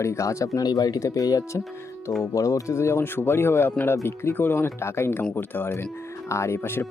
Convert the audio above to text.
গাছ আপনারা এই বাড়িটিতে পেয়ে যাচ্ছেন। তো পরবর্তীতে যখন সুপারি হবে আপনারা বিক্রি করে অনেক টাকা ইনকাম করতে পারবেন। আর এপাশের।